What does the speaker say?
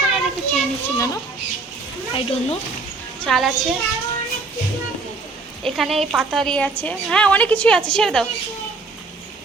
রেখে চেয়ে নিচ্ছি না, I don't know. চাল আছে এখানে, পাতারি আছে, হ্যাঁ অনেক কিছুই আছে, ছেড়ে দাও।